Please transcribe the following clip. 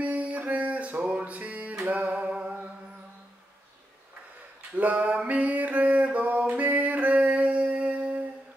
Mi, re, sol, si, la. La, mi, re, do, mi, re.